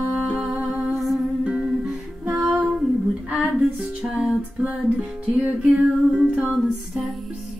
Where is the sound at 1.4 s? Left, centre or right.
Centre.